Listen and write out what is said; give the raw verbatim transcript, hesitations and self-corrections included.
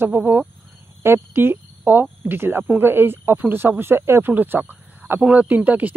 পাব F T O detail. আপোনালোকে এই অপশ্যনটো চাব, এই অপশ্যনটোত চাওক, আপোনালোকে তিনিটা কিস্তি।